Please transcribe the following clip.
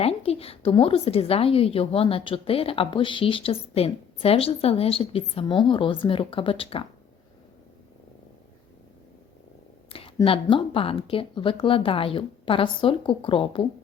Тому розрізаю його на 4 або 6 частин. Це вже залежить від самого розміру кабачка. На дно банки викладаю парасольку кропу.